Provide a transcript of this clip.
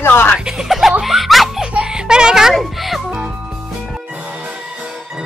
หลอก ไปไหนกัน